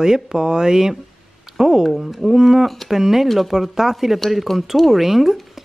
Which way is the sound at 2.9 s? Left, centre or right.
Centre.